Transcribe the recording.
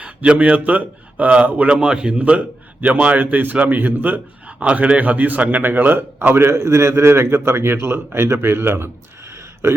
ജമിയത്ത് ഉലമ ഹിന്ദ്, ജമാഅത്തെ ഇസ്ലാമി ഹിന്ദ്, അഹ്ലെ ഹദീസ് സംഘടനകൾ അവർ ഇതിനെതിരെ രംഗത്തിറങ്ങിയിട്ടുള്ളത് അതിന്റെ പേരിലാണ്.